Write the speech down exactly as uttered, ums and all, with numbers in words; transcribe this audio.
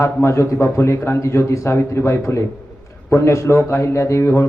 Mahatma Jyotiba Phule, Krantijyoti Savitribai Phule, Punyashlok Ahilyadevi Holkar.